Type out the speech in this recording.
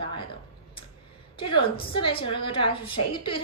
障碍的。这种自恋型人格障碍是谁对？